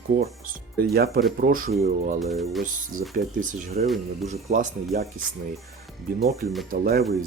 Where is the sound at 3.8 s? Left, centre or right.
Right.